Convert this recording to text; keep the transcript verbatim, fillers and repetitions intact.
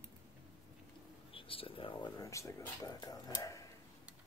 It's just an Allen wrench that goes back on there.